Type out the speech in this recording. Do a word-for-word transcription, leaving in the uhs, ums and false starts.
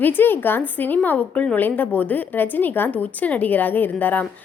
விஜயகாந்த் சினிமாவுக்குள் நுழைந்த போது ரஜினிகாந்த் உச்ச நடிகராக இருந்தாராம்.